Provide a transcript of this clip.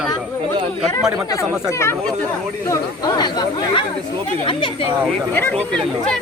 Cut ಮಾಡಿ ಮತ್ತೆ ಸಮಸ್ಯೆ ಆಗ್ಬಾರ್ದು. ಸ್ಲೋಪ್ ಇದೆ, ಸ್ಲೋಪ್ ಇದೆ ಅಲ್ಲಿ.